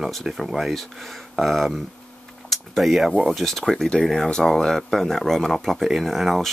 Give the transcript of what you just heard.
Lots of different ways. But yeah, what I'll just quickly do now is I'll burn that ROM and I'll plop it in and I'll